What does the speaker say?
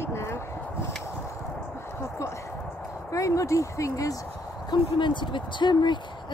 Now I've got very muddy fingers, complemented with turmeric.